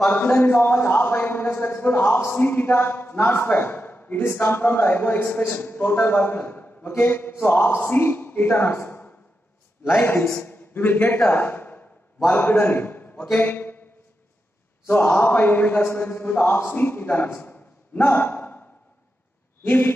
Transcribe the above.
Work done is how much? Half I omega square is equal to half c theta naught square. It is come from the above expression, total work done. Okay, so half c theta naught square. Like this, we will get the work done here. Okay, so half I omega square is equal to half c theta naught square. Now, if